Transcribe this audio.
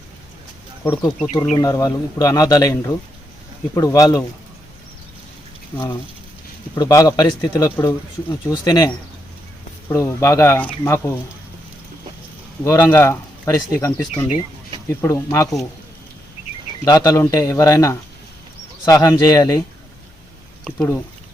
కొడుకు కూతుర్లు ఉన్నారు. వాళ్ళు ఇప్పుడు అనాథలైనరు. ఇప్పుడు వాళ్ళు ఇప్పుడు బాగా పరిస్థితులు ఇప్పుడు చూస్తేనే ఇప్పుడు బాగా మాకు ఘోరంగా పరిస్థితి కనిపిస్తుంది. ఇప్పుడు మాకు దాతలు ఉంటే ఎవరైనా సహాయం చేయాలి. ఇప్పుడు.